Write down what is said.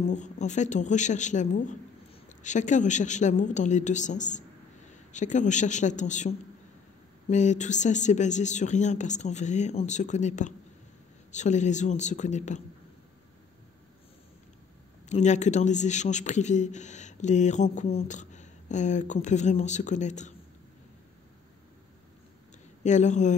En fait, on recherche l'amour. Chacun recherche l'amour dans les deux sens. Chacun recherche l'attention. Mais tout ça, c'est basé sur rien parce qu'en vrai, on ne se connaît pas. Sur les réseaux, on ne se connaît pas. Il n'y a que dans les échanges privés, les rencontres, qu'on peut vraiment se connaître. Et alors,